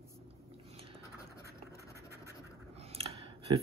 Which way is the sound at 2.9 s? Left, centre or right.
Right.